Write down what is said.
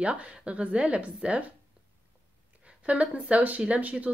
غزاله بزاف. فما تنساوش الا مشيتو.